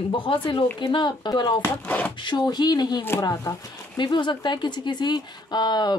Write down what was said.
बहुत से लोग के ना वाला ऑफर शो ही नहीं हो रहा था। मे भी हो सकता है किसी किसी।